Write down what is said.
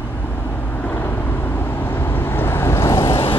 (no speech)